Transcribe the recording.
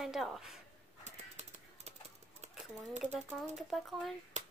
Off. Come on, get back on, get back on.